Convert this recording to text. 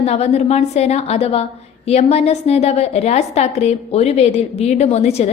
നവനിർമ്മാൺ സേന അഥവാ MNS നേതാവ് രാജ് താക്കറെയും ഒരു വേദിയിൽ വീണ്ടും ഒന്നിച്ചത്.